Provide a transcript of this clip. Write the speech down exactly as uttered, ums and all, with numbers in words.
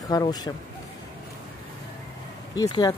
Хороший. Если от